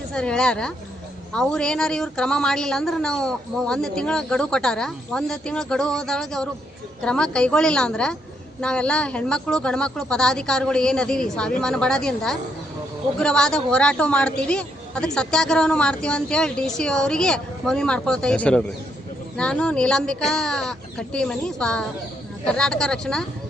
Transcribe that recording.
Sir ಹೇಳ್ಯಾರ. ಅವ್ರು ಏನಾರು ಇವ್ರು ಕ್ರಮ ಮಾಡಲಿಲ್ಲ ಅಂದ್ರೆ ನಾವು ಒಂದು ತಿಂಗಳ ಗಡುವು ಕೊಟ್ಟಾರ. ಒಂದು ತಿಂಗಳ ಗಡುವು ಹೋದೊಳಗೆ ಅವರು ಕ್ರಮ ಕೈಗೊಳ್ಳಿಲ್ಲ ಅಂದ್ರೆ ನಾವೆಲ್ಲ ಹೆಣ್ಮಕ್ಳು ಗಂಡ್ಮಕ್ಳು ಪದಾಧಿಕಾರಿಗಳು ಏನದೀವಿ ಸ್ವಾಭಿಮಾನ ಬಣದಿಂದ ಉಗ್ರವಾದ ಹೋರಾಟ ಮಾಡ್ತೀವಿ, ಅದಕ್ಕೆ ಸತ್ಯಾಗ್ರಹನೂ ಮಾಡ್ತೀವಿ ಅಂತೇಳಿ DC ಅವರಿಗೆ ಮನವಿ ಮಾಡ್ಕೊಳ್ತಾ ಇದ್ದೀವಿ. ನಾನು ನೀಲಾಂಬಿಕಾ ಕಟ್ಟಿಮನಿ, ಕರ್ನಾಟಕ ರಕ್ಷಣಾ.